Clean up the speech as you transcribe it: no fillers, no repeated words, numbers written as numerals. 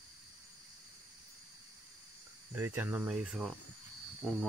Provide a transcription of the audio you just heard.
De dicha no me hizo un